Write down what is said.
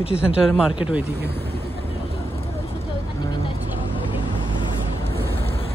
City সেন্টারের market ওইদিকে।